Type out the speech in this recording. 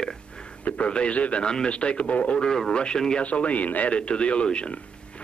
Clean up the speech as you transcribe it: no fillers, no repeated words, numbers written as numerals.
The pervasive and unmistakable odor of Russian gasoline added to the illusion.